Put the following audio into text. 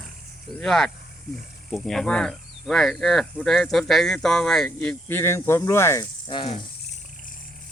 สุดยอด ปลูกหญ้า เอามาไว้เออผู้ใดสนใจติดต่อไว้อีกปีหนึ่งผมด้วย เออ